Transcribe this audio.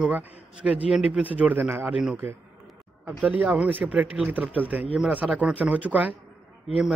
होगा, उसके GND pin से जोड़ देना है आर्डिनो के। अब चलिए अब हम इसके प्रैक्टिकल की तरफ चलते हैं। ये मेरा सारा कनेक्शन हो चुका है। ये।